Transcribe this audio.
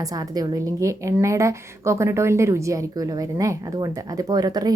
സാധ്യതയുള്ളൂ. ഇല്ലെങ്കിൽ എണ്ണയുടെ കോക്കനട്ട് ഓയിലിന്റെ രുചിയായിരിക്കുമല്ലോ വരുന്നത്. അതുകൊണ്ട് അതിപ്പോൾ ഓരോരുത്തരുടെ.